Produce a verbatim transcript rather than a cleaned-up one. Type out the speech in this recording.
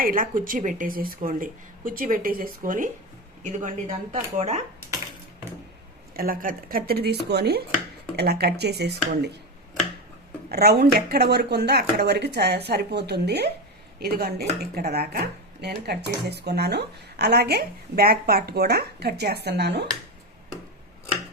ఇలా కుర్చీ పెట్టేసేసుకోండి. కుర్చీ పెట్టేసేసుకొని ఇదిగోండి, ఇదంతా కూడా ఇలా కత్తిరి తీసుకొని ఇలా కట్ చేసేసుకోండి. రౌండ్ ఎక్కడ వరకు ఉందో అక్కడ వరకు సరిపోతుంది. ఇదిగోండి, ఇక్కడ దాకా నేను కట్ చేసేసుకున్నాను. అలాగే బ్యాక్ పార్ట్ కూడా కట్ చేస్తున్నాను.